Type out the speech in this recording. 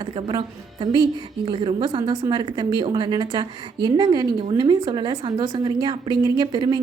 அதுக்கப்புறம் தம்பி எங்களுக்கு ரொம்ப சந்தோஷமாக இருக்குது தம்பி உங்களை நினச்சா. என்னங்க நீங்கள் ஒன்றுமே சொல்லலை, சந்தோஷங்கிறீங்க அப்படிங்கிறீங்க பெருமை.